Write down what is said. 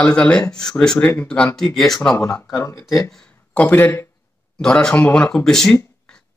তালে তালে সুরে সুরে কিন্তু গানটি গেয়ে শোনাবো না, কারণ এতে কপিরাইট ধরার সম্ভাবনা খুব বেশি।